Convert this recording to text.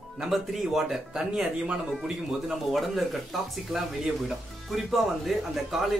Number 3 water. தண்ணி அதிகமாக நம்ம குடிக்கும் போது நம்ம உடம்புல இருக்க டாக்ஸிக்லாம் வெளியே போயிடும். குறிப்பாக வந்து அந்த காலையில்.